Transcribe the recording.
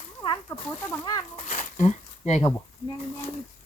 ถามกระปูตะบางงาน ใหญ่ครับบ่ ใหญ่ใหญ่